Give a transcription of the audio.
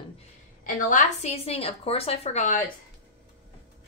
And the last seasoning, of course I forgot.